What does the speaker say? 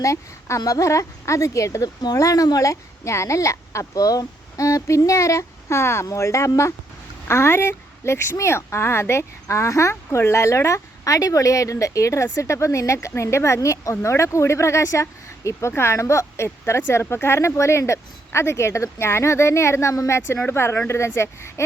അമ്മ പറ. അത് കേട്ടതും മോളാണോ മോളെ? ഞാനല്ല. അപ്പോൾ പിന്നെ ആരാ? ആ മോളുടെ അമ്മ. ആര്? ലക്ഷ്മിയോ? ആ അതെ. ആഹാ കൊള്ളാലോടാ, അടിപൊളിയായിട്ടുണ്ട്. ഈ ഡ്രസ്സ് ഇട്ടപ്പോൾ നിന്റെ ഭംഗി ഒന്നുകൂടെ കൂടി പ്രകാശ. ഇപ്പോൾ കാണുമ്പോൾ എത്ര ചെറുപ്പക്കാരനെ പോലെയുണ്ട്. അത് കേട്ടതും ഞാനും അത് തന്നെയായിരുന്നു അമ്മമ്മ അച്ഛനോട് പറഞ്ഞുകൊണ്ടിരുന്നത്.